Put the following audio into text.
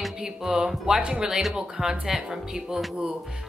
Watching relatable content from people who